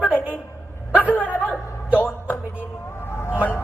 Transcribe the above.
แผ่นดินมันคืออะไรวะ โจรปล้นแผ่นดิน มัน